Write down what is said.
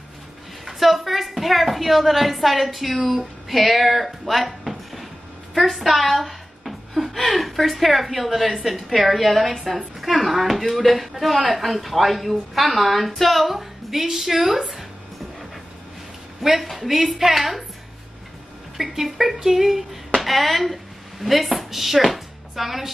So first pair of heel that I decided to pair, what? First style. First pair of heel that I decided to pair. Yeah, that makes sense. Come on, dude. I don't want to untie you. Come on. So these shoes with these pants, freaky freaky, and this shirt. So I'm gonna